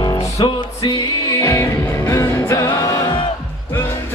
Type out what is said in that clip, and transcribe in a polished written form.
Soțim.